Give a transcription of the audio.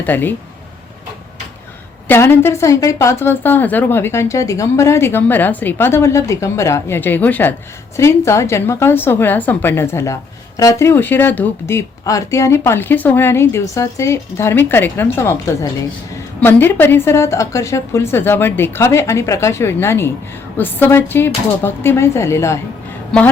आली. त्यानंतर सायंकाळी 5 वाजता हजारो भाविकांच्या दिगंबरा दिगंबरा श्रीपादवल्लभ दिगंबरा या जयघोषात श्रींचा जन्मकाळ सोहळा संपन्न झाला. रात्री उशिरा धूप, दीप, आरती आणि पालखी सोहळ्याने दिवसाचे धार्मिक कार्यक्रम समाप्त झाले. मंदिर परिसरात आकर्षक फुल सजावट, देखावे आणि प्रकाश योजनांनी उत्सवाची भक्तिमय झालेला आहे.